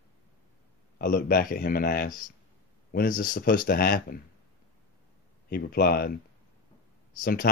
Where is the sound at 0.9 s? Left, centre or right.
Left.